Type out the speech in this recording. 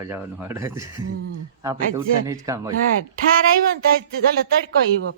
જવાનું હડે. આપણે તો ઉઠાને જ કામ હોય. હા, ઠાર આવ્યો ને તો એટલે તડકો આવ્યો.